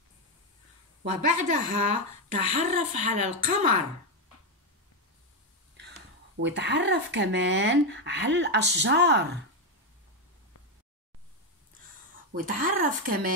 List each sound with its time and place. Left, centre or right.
1.0 s speech: right
5.8 s a sound: right
6.4 s speech: right
12.3 s speech: right